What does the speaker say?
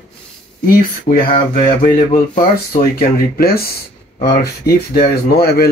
If we have available parts, so we can replace, or if there is no